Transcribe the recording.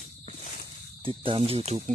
ติดตามยูทูบ